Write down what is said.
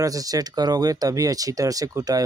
तरह से सेट करोगे तभी अच्छी तरह से कुटाई।